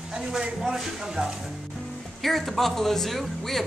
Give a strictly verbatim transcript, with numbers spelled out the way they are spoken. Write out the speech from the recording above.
Anyway, why don't you come down here? Here at the Buffalo Zoo, we have